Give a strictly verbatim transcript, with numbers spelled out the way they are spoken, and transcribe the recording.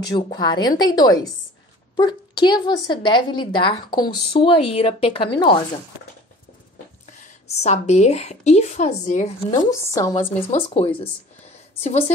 Áudio quarenta e dois. Por que você deve lidar com sua ira pecaminosa? Saber e fazer não são as mesmas coisas. Se você